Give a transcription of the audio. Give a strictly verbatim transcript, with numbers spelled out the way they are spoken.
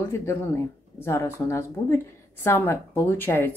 Деруни зараз у нас будуть. Саме получаються.